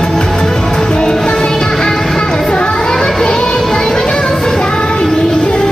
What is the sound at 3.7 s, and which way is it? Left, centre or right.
Music, left.